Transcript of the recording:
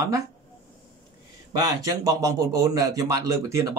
ណា។ បាទ អញ្ចឹងបងប្អូន ខ្ញុំបានលើកប្រធានប